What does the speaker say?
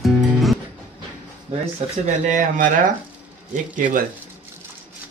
तो सबसे पहले है हमारा एक केबल।